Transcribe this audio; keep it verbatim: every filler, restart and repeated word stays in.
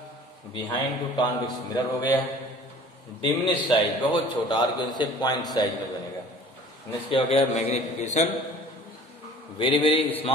Behind to convex mirror हो गया। Diminish size बहुत छोटा और से पॉइंट साइज में बनेगा। नेक्स्ट क्या हो गया? Magnification very very small.